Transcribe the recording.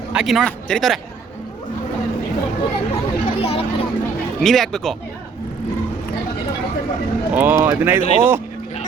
ಹಾಕಿ ನೋಡೋಣ ಚರಿತವ್ರೆ. ನೀವೇ ಹಾಕ್ಬೇಕು. ಓ, 15. ಓ.